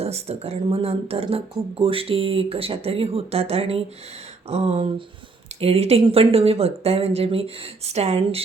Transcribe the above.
असतं, कारण मग नंतर ना खूप गोष्टी कशा तरी होतात. आणि एडिटिंग पण तुम्ही बघताय, म्हणजे मी स्टँड.